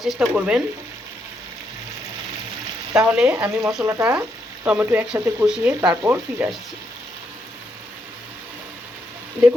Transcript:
চেষ্টা করবেন। তাহলে আমি মশলাটা টমেটো একসাথে কষিয়ে তারপর ফিরে আসছি। দেখুন।